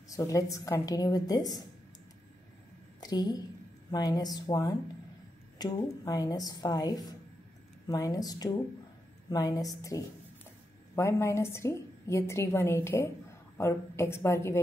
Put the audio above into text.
So let's continue with this. 3 minus 1, 2 minus 5, minus 2 minus 3. Why minus 3? ये 3 1 8 है और x बार की।